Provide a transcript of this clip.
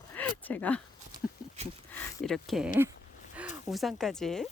제가 이렇게 우산까지.